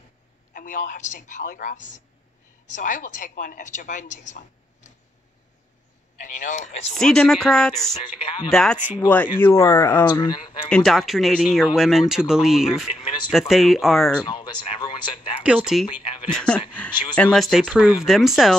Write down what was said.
And we all have to take polygraphs. So I will take one if Joe Biden takes one. And you know, it's See, Democrats, that's what you are indoctrinating your women to believe, that they are guilty unless they prove themselves.